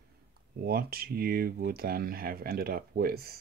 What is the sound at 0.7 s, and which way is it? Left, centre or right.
Speech, right.